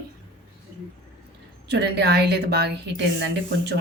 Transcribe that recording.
చూడండి, ఆయిల్ అయితే బాగా హీట్ అయిందండి. కొంచెం.